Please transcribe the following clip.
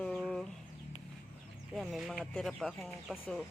So, yan, may mga tira pa akong paso.